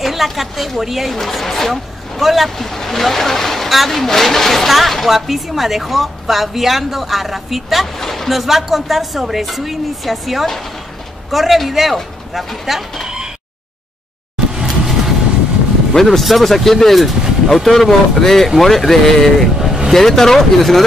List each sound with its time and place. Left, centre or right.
0.0 s a woman's voice: centre
1.1 s speech: centre
1.7 s speech: centre
2.6 s speech: centre
4.0 s speech: centre
4.6 s speech: centre
8.0 s a sound: centre
8.3 s speech: centre
14.5 s vehicle: centre
15.9 s speech: centre
19.6 s vehicle: centre
19.9 s speech: centre